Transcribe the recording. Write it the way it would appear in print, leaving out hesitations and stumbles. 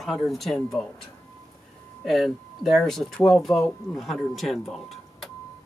110 volt. And there's a 12 volt and 110 volt.